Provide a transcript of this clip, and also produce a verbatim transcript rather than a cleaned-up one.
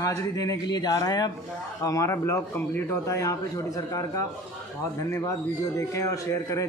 हाजिरी देने के लिए जा रहे हैं। अब हमारा ब्लॉग कंप्लीट होता है यहाँ पे छोटी सरकार का। बहुत धन्यवाद, वीडियो देखें और शेयर करें।